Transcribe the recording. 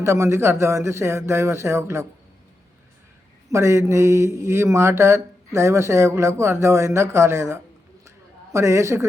ఎంతమందికి అర్థమైంది దైవ సేవకులకు? మరి ఈ మాట దైవ సేవకులకు అర్థమైందా కాలేదా? మరి యేసుక్రీస్తు.